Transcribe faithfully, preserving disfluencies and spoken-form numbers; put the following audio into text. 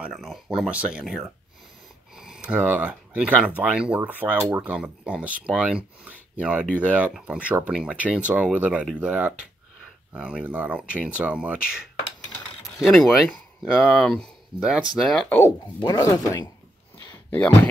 I don't know. What am I saying here? Uh, any kind of vine work, file work on the on the spine, you know, I do that. If I'm sharpening my chainsaw with it, I do that. Um, even though I don't chainsaw much. Anyway, um, that's that. Oh, one other thing. I got my